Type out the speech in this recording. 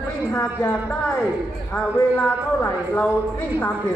วิ่งหากอยากได้ เวลาเท่าไหร่เราวิ่งตามเพจ